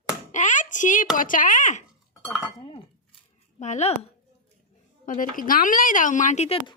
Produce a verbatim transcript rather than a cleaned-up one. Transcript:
ছি পচা। ভালো, ওদেরকে গামলায় দাও, মাটিতে।